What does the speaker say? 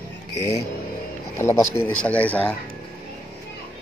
Okay. Papalabas ko yung isa guys ha.